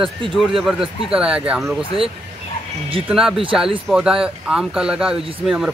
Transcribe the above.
जोर जबरदस्ती कराया गया हम लोगों से। जितना भी 40 पौधा आम का लगा, जिसमें।